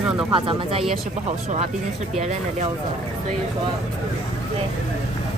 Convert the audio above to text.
这种的话，咱们在夜市不好说啊，毕竟是别人的料子，所以说，对。